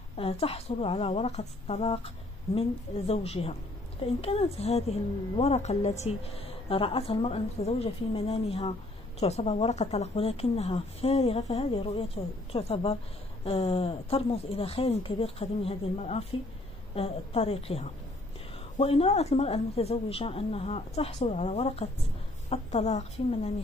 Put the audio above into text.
تحصل على ورقة الطلاق من زوجها. فإن كانت هذه الورقة التي رأتها المرأة المتزوجة في منامها تعتبر ورقة طلاق ولكنها فارغة، فهذه الرؤية تعتبر ترمز إلى خير كبير قادم هذه المرأة في طريقها. وإن رأت المرأة المتزوجة أنها تحصل على ورقة الطلاق في منامها.